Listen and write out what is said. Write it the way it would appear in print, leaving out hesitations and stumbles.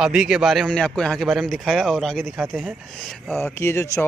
अभी के बारे में हमने आपको यहाँ के बारे में दिखाया और आगे दिखाते हैं कि ये जो।